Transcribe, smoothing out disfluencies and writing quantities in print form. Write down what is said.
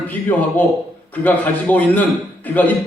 비교하고 그가 가지고 있는, 그가